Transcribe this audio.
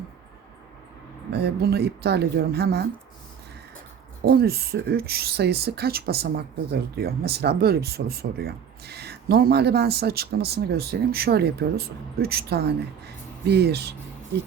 Bunu iptal ediyorum hemen. 10 üssü 3 sayısı kaç basamaklıdır diyor. Mesela böyle bir soru soruyor. Normalde ben size açıklamasını göstereyim. Şöyle yapıyoruz. 3 tane. 1,